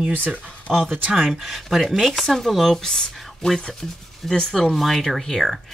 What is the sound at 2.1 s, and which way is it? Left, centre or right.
Speech, centre.